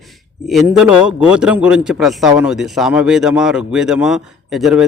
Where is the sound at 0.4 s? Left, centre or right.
Centre.